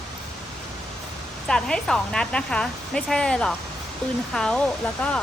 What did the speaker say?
จัดให้2นัดนะคะ ไม่ใช่หรอก ปืนเขาแล้วก็